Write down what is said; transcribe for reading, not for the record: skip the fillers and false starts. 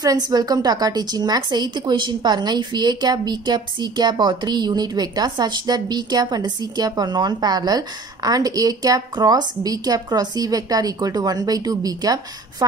Friends, welcome to Akka Teaching Maths. Eighth question பாருங்க. If A cap, B cap, C cap are three unit vectors such that B cap and C cap are non-parallel and A cap cross B cap cross C vector equal to 1 by 2 B cap,